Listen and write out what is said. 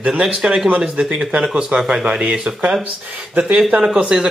The next card I came out is the Three of Pentacles, clarified by the Ace of Cups. The Three of Pentacles is a